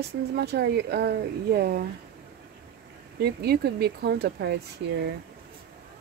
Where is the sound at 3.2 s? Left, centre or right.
Right.